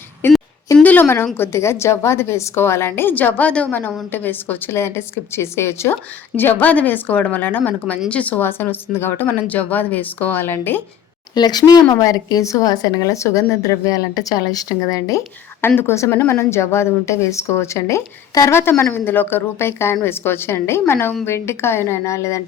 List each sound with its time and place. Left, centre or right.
0.2 s a sound: left
1.0 s a woman's voice: left
11.3 s a woman's voice: left
15.6 s a woman's voice: left
18.6 s a woman's voice: left